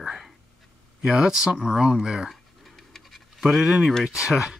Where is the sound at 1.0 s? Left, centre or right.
Centre.